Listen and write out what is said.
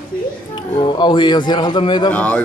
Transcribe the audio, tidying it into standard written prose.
Og áhugi hjá þér að halda með þetta? Já, ég.